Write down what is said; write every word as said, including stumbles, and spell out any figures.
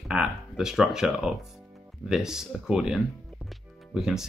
At the structure of this accordion, we can see.